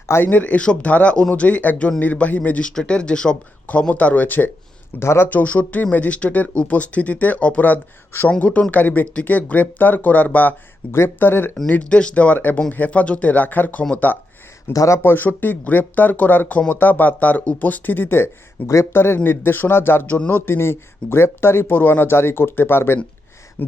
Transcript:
আইনের এসব ধারা অনুযায়ী একজন নির্বাহী ম্যাজিস্ট্রেটের যেসব ক্ষমতা রয়েছে। ধারা 64, ম্যাজিস্ট্রেটের উপস্থিতিতে অপরাধ সংঘটনকারী ব্যক্তিকে গ্রেপ্তার করার বা গ্রেপ্তারের নির্দেশ দেওয়ার এবং হেফাজতে রাখার ক্ষমতা। ধারা 65, গ্রেপ্তার করার ক্ষমতা বা তার উপস্থিতিতে গ্রেপ্তারের নির্দেশনা, যার জন্য তিনি গ্রেপ্তারি পরোয়ানা জারি করতে পারবেন।